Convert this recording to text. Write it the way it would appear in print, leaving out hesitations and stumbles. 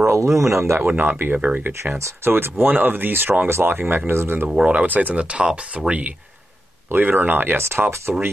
Aluminum, that would not be a very good chance. So it's one of the strongest locking mechanisms in the world. I would say it's in the top three. Believe it or not, yes, top three.